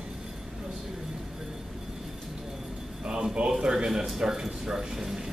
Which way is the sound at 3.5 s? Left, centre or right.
Right.